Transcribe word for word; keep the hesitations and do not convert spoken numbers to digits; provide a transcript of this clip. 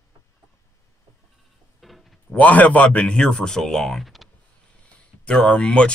Why have I been here for so long? There are much